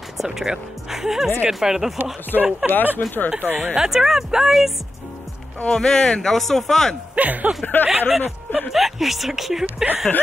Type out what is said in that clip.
It's so true. That's a good part of the vlog. So last winter I fell in. That's a wrap, guys. Oh man, that was so fun. I don't know. You're so cute.